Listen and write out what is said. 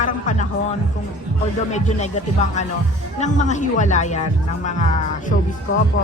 Parang panahon, kung although medyo negative ang ano, ng mga hiwalayan, ng mga showbiz couple.